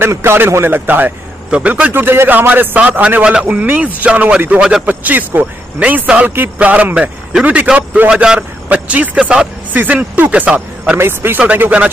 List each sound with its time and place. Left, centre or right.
0.0 s a man's voice: right; by 4.8 s centre
4.8 s a man's voice: right
11.0 s a man's voice: right